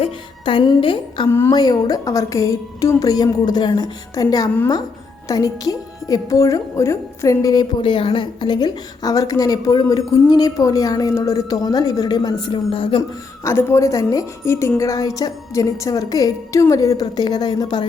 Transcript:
തന്റെ അമ്മയോട് അവർക്ക് ഏറ്റവും പ്രിയം കൂടുതലാണ്. തന്റെ അമ്മ തനിക്ക് എപ്പോഴും ഒരു ഫ്രണ്ടിനെ പോലെയാണ്, അല്ലെങ്കിൽ അവർക്ക് ഞാൻ എപ്പോഴും ഒരു കുഞ്ഞിനെ പോലെയാണ് എന്നുള്ളൊരു തോന്നൽ ഇവരുടെ മനസ്സിലുണ്ടാകും. അതുപോലെ തന്നെ ഈ തിങ്കളാഴ്ച ജനിച്ചവർക്ക് ഏറ്റവും വലിയൊരു പ്രത്യേകത എന്ന് പറയുന്നത്.